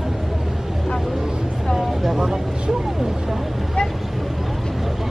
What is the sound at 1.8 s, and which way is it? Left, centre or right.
Vehicle, centre.